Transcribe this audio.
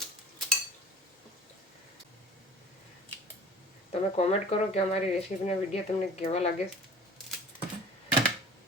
તમે કોમેન્ટ કરો કે અમારી રેસીપીના વિડીયો તમને કેવા લાગે.